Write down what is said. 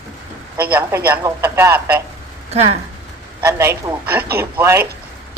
ขยำขยำลงตะกร้าไป ค่ะ อันไหนถูกก็เก็บไว้